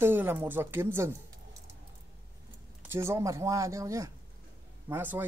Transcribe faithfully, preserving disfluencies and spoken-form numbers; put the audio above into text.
Tư là một giọt kiếm rừng, chưa rõ mặt hoa nhé nhé. Má xoay.